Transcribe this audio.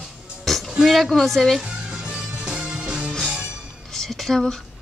Mira cómo se ve. Se trabó.